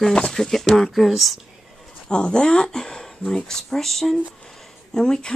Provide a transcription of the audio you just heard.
Cricut markers, all that, my expression, and we